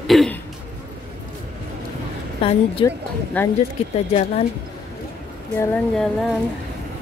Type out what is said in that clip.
Lanjut kita jalan, jalan-jalan.